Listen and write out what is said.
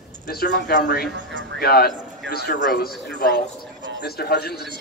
Mr. Montgomery got Mr. Rose involved. Mr. Hudgens.